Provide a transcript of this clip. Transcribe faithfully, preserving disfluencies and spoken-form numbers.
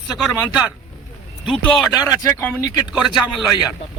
শেখর মান্থার দুটো অর্ডার আছে, কমিউনিকেট করেছে আমার লয়ার।